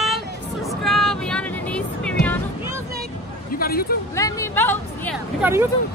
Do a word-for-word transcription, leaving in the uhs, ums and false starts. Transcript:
Subscribe, Rihanna Denise, Rihanna. Music. You got a YouTube? Let me vote. Yeah. You got a YouTube?